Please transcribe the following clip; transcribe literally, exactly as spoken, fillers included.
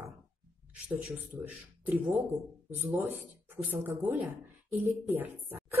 Что чувствуешь? Тревогу, злость, вкус алкоголя или перца?